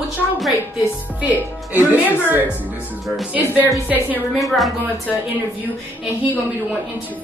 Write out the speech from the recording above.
What y'all rate this fit? Remember, this is sexy. This is very sexy. It's very sexy. And remember, I'm going to interview, and he gonna be the one interviewing.